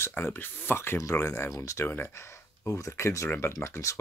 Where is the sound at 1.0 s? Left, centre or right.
Left.